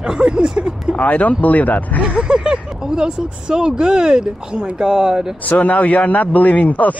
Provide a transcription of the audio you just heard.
I don't believe that. Oh, those look so good. Oh my God. So now you are not believing us.